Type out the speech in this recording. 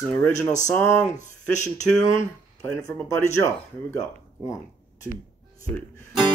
An original song, fishing tune, playing it for my buddy Joe. Here we go. 1, 2, 3.